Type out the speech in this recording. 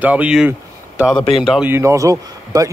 The other BMW nozzle, but